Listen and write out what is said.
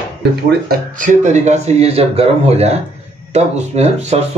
पूरे अच्छे तरीका से ये जब गर्म हो जाए तब उसमें हम सरसों।